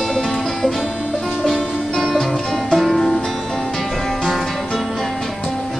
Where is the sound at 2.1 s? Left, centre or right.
Centre.